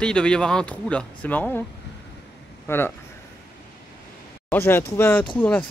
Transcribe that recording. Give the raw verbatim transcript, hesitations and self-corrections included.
Il devait y avoir un trou là, c'est marrant, hein. Voilà. Oh, j'ai trouvé un trou dans la